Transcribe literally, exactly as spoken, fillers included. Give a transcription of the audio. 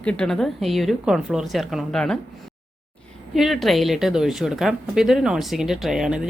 കിട്ടണത് ഈ ഒരു കോൺഫ്ലോർ ചേർക്കണോണ്ടാണ്. ഈ ഒരു ട്രേയിലിട്ട് ഇത് ഒഴിച്ചു കൊടുക്കാം. അപ്പോൾ ഇതൊരു നോൺ സ്റ്റിക്കിന്റെ ട്രേ ആണ്. ഇത്.